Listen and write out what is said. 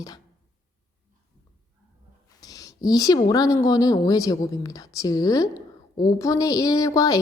25라는 거는 5의 제곱입니다. 즉 5분의 1과